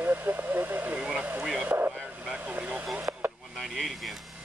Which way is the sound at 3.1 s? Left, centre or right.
Right.